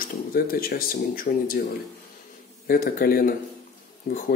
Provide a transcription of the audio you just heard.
Что вот этой части мы ничего не делали. Это колено выходит.